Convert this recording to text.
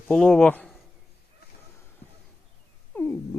Полова.